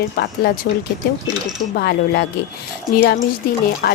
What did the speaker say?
পাতলা ঝোল খেতেও কিন্তু খুব ভালো লাগে। নিরামিষ দিনে।